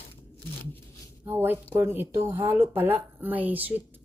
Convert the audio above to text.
Ah, white corn ito. Halo pala. May sweet.